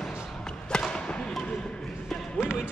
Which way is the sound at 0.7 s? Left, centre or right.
Centre.